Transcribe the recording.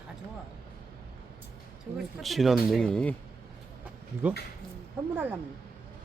다 좋아. 저거 진한 냉이. 이거? 선물하려면.